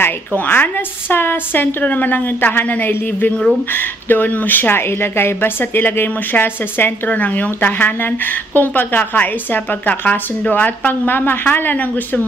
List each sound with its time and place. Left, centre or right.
0.5 s a woman's voice: left